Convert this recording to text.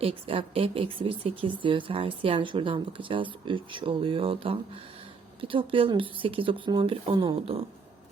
F eksi 1 8 diyor. Tersi yani şuradan bakacağız. 3 oluyor da. Bir toplayalım. 8, 9, 11, 10 oldu.